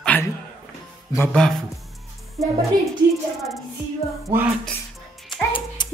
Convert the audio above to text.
Ali mabafu. Na bado haijamaliziwa. What?